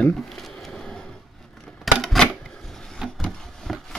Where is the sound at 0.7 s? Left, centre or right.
Centre.